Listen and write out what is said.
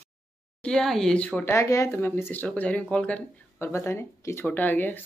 किया ये छोटा आ गया है, तो मैं अपनी सिस्टर को जा रही हूँ कॉल करने और बताने कि छोटा आ गया है।